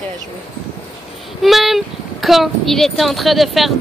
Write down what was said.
Même quand il était en train de faire